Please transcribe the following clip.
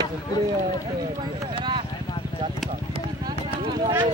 पुढे।